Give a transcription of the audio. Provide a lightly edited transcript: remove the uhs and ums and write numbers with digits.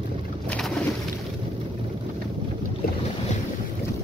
(no speech)